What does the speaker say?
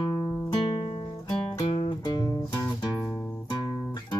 (no speech)